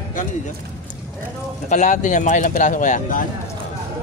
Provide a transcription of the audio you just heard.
Kano dito? Ang kalahati niya, mga ilang piraso kaya?